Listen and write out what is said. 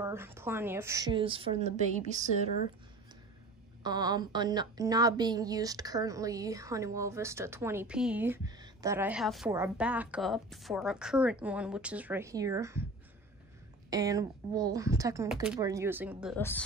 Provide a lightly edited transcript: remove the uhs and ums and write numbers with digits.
Plenty of shoes from the babysitter. A not being used currently Honeywell Vista 20P that I have for a backup for a current one, which is right here. And well, technically we're using this.